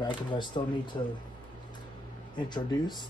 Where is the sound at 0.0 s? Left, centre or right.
Left.